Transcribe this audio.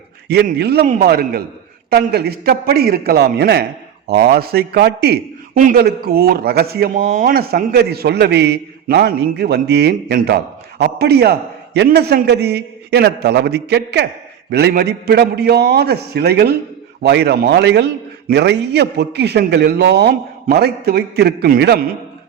என் இல்லம் வாருங்கள், தங்கள் இஷ்டப்படி இருக்கலாம் என ஆசை காட்டி உங்களுக்கு ஓர் ரகசியமான சங்கதி சொல்லவே நான் இங்கு வந்தேன் என்றாள். அப்படியா, என்ன சங்கதி என தளபதி கேட்க, விலை மதிப்பிட முடியாத சிலைகள், வைர மாலைகள், நிறைய பொக்கிஷங்கள் எல்லாம் மறைத்து வைத்திருக்கும் இடம்.